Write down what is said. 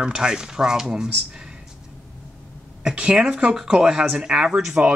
Type problems. A can of Coca-Cola has an average volume.